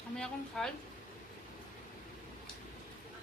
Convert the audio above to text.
আমি এখন খাই।